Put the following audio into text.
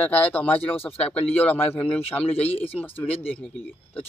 रखा है तो हमारे चैनल को सब्सक्राइब कर लीजिए और हमारी फैमिली में शामिल हो जाइए ऐसी मस्त वीडियो देखने के लिए। तो।